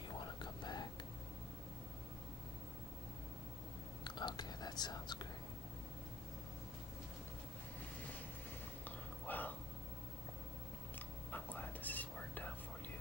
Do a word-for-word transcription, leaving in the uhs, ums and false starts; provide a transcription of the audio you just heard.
You want to come back? Okay, that sounds great. Well, I'm glad this has worked out for you.